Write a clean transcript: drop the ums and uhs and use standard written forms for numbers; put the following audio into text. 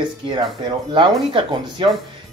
Quieran, pero la única condición